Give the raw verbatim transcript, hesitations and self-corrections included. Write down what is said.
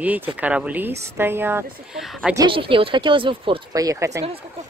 Видите, корабли стоят. А где же их не? Вот хотелось бы в порт поехать. Скажи, сколько.